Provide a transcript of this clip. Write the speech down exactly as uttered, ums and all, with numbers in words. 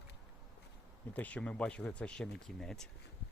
І те, що ми бачили, це ще не кінець.